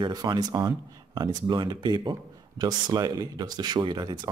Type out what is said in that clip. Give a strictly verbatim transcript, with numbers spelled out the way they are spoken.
Here the fan is on and it's blowing the paper just slightly, just to show you that it's